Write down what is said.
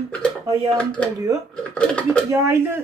Ayağım oluyor. Bu yaylı.